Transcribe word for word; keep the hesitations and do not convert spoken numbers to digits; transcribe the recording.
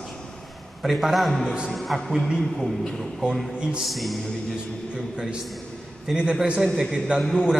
Preparandosi a quell'incontro con il segno di Gesù Eucaristia. Tenete presente che da allora